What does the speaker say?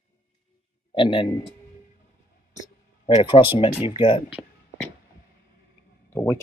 And then right across from it, you've got the Wicked.